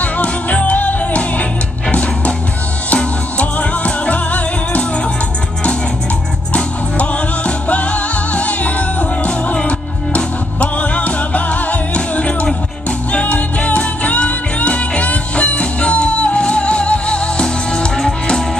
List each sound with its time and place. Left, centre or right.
0.0 s music: left
6.5 s music: left